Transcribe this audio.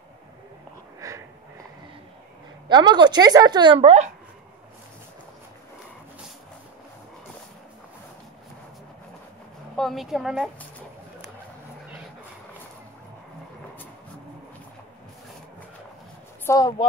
I'm gonna go chase after them, bro. Follow me, cameraman. Saw.